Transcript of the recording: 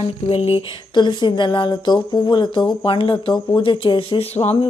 వెళ్ళి తులసి దళాలతో, పువ్వులతో, పండ్లతో పూజ చేసి స్వామి.